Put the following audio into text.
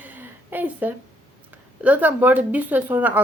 Neyse. Zaten bu arada bir süre sonra